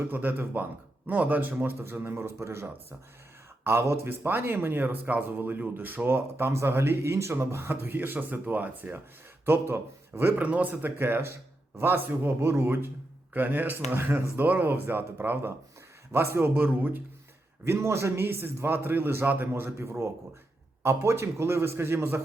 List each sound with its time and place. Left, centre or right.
0.1 s a man's voice: right
10.3 s speech: right
17.7 s a man's voice: right